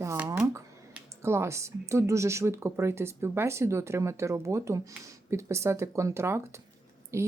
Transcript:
Так, клас. Тут дуже швидко пройти співбесіду, отримати роботу, підписати контракт. І